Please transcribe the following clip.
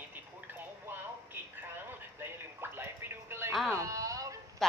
ติพูดคำว่าว้าวกี่ครั้ง และอย่าลืมกดไลค์ไปดูกันเลยครับ อ้าว